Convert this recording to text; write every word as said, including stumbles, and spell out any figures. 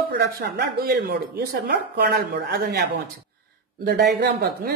Production அப்படின்னா dual mode, user mode, kernel mode. அதை ஞாபகம் வச்சு இந்த டயக்ராம் பார்த்துங்க.